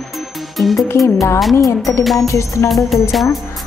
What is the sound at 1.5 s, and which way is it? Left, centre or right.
Music, left.